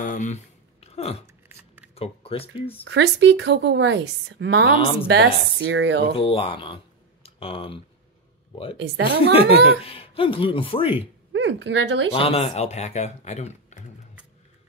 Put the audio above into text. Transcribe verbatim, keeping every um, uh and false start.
Um, huh. Cocoa Krispies? Crispy Cocoa Rice. Mom's, Mom's best, best cereal. With a llama. Um, what? Is that a llama? I'm gluten-free. Hmm, congratulations. Llama, alpaca. I don't, I don't know.